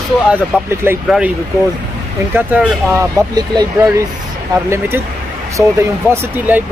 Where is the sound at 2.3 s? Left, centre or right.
Centre.